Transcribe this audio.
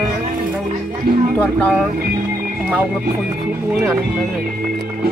នៅមិនទាន់ដល់ម៉ោងខុយស្រួលនេះអានេះនៅ។